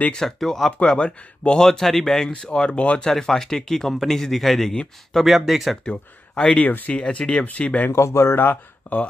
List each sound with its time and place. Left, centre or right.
0.1 s speech: centre
0.7 s speech: left
1.7 s speech: centre; by 3.0 s left
3.0 s a man's voice: centre
5.2 s a man's voice: centre
5.9 s speech: left
8.2 s speech: left
8.9 s speech: left